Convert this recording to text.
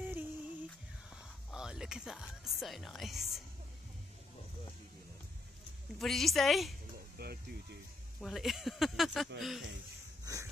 Oh, look at that. So nice. What did you say? A lot of bird doo-doo. Well, it It's a bird cage.